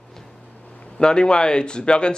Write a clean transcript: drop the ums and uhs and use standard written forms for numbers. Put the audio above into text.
那另外指标跟